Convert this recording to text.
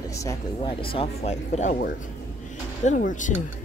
Exactly white, it's off-white, but that'll work. That'll work too.